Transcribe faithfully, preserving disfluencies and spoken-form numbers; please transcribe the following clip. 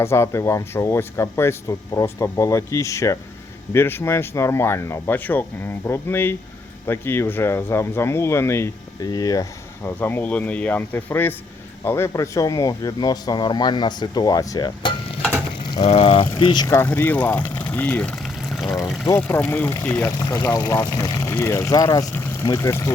Казати вам, що ось капець, тут просто болотіще. Більш-менш нормально. Бачок брудний, такий вже замулений і замулений і антифриз, але при цьому відносно нормальна ситуація. Е, Пічка гріла і е, до промивки, як сказав власник, і зараз ми тестуємо.